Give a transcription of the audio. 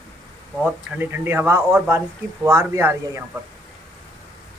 बहुत ठंडी ठंडी हवा और बारिश की फुहार भी आ रही है यहाँ पर।